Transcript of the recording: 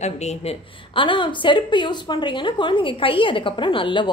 அப்படின்னு. ஆனால் செருப்பு யூஸ் பண்ணுறீங்கன்னா குழந்தைங்க கை அதுக்கப்புறம் நல்லா